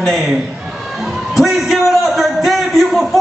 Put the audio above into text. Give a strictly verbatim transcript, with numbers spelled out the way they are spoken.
Name. Please give it up, their debut performance.